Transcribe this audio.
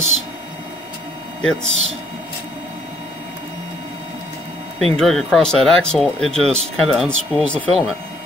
It's being dragged across that axle, it just kind of unspools the filament.